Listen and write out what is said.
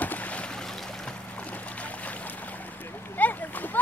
This is